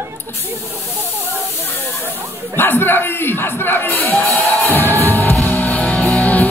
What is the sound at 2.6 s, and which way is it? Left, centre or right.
Speech, left.